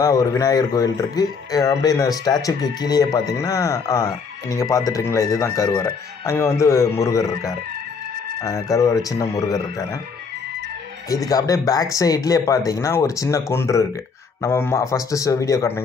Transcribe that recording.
ஒரு விநாயகர் கோயில் இருக்குது. அப்படியே இந்த ஸ்டாச்சுக்கு கீழேயே பார்த்தீங்கன்னா, நீங்கள் பார்த்துட்ருக்கீங்களா, இதுதான் கருவறை. அங்கே வந்து முருகர் இருக்கார். கருவறை சின்ன முருகர் இருக்கார். இதுக்கு அப்படியே பேக் சைட்லேயே பார்த்தீங்கன்னா ஒரு சின்ன குன்று இருக்குது. நம்ம ஃபஸ்ட்டு வீடியோ காட்டுறீங்க.